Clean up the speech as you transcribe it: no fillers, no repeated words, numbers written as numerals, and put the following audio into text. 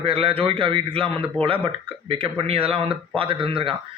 பேரில் ஜோவிகா வீட்டுக்கெலாம் வந்து போகல, பட் பிக்கப் பண்ணி அதெல்லாம் வந்து பார்த்துட்டு இருந்திருக்கான்.